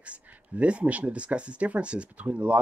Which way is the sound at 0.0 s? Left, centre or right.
Right.